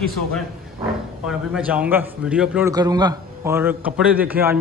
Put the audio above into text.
सो गए और अभी मैं जाऊंगा, वीडियो अपलोड करूंगा। और कपड़े देखें आज।